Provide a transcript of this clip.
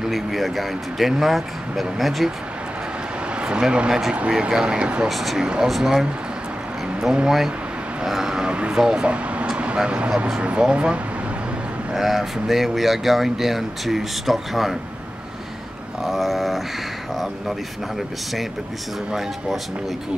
We are going to Denmark, Metal Magic. From Metal Magic we are going across to Oslo in Norway, Revolver. The name of the club is Revolver. From there we are going down to Stockholm. I'm not even 100%, but this is arranged by some really cool